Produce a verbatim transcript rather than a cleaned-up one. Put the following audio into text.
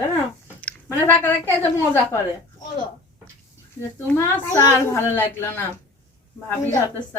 না, মানে রাখা রাখে যে মজা করে যে তোমার চা আর ভালো লাগলো না, ভাবির হাতের চা।